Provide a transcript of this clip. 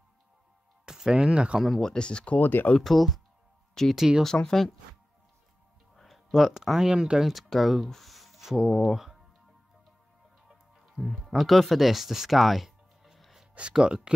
thing. I can't remember what this is called, the Opel GT or something. But I am going to go for... I'll go for this, the Sky. It's got a